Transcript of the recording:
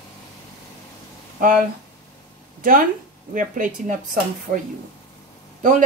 All done. We are plating up some for you. Don't let